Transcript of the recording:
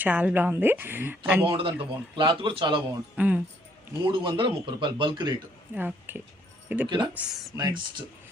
చాలా బాగుంది. ఎంత బాగుంటుంది, అంత బాగుంటుంది. క్లాత్ కూడా చాలా బాగుంటుంది. 330 రూపాయలు bulk rate. Okay, ఇది ఓకేనా? నెక్స్ట్.